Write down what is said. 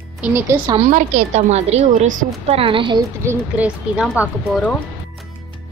இன்றைக்கி சம்மருக்கு ஏற்ற மாதிரி ஒரு சூப்பரான health drink recipe தான் பார்க்க போகிறோம்.